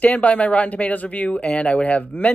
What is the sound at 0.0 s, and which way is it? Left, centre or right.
Speech, left.